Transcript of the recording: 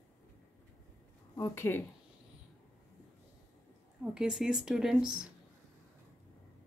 Okay, see students.